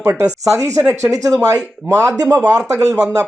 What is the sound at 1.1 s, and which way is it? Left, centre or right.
Speech, right.